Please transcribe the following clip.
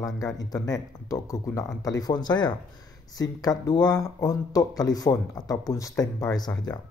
Pelanggan internet untuk kegunaan telefon saya. SIM card 2 untuk telefon ataupun standby sahaja.